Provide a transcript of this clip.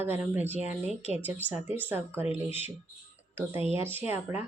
ગરમ ભજીયાને કેચઅપ સાથે સર્વ કરી લઈશું. તો તૈયાર છે આપણા.